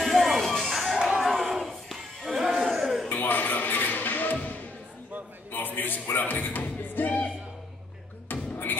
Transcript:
What up, nigga? Off music, what up, nigga? Let me